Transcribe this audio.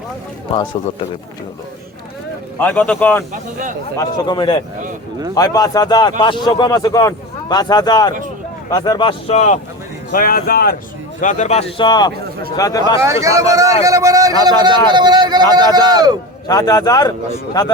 5,000 টাকায় বিক্রি হলো। হয় কতক্ষণ? 500 কম এটা। হয় 5,000, 500 কম আছে কোন? 5,000, 5,500, 6,000, 6,500, 6,500, 7,000, 7,000, 7,000, 7,000।